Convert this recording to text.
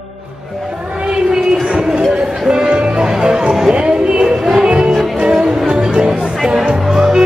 Fly me to the moon, let me play among the stars.